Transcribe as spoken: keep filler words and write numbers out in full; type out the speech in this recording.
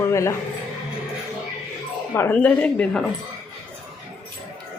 মেলা বারান্দায় দেখবে, দাঁড়াও।